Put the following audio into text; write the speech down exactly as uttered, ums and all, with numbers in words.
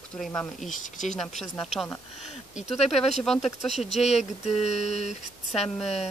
Której mamy iść, gdzieś nam przeznaczona. I tutaj pojawia się wątek, co się dzieje, gdy chcemy.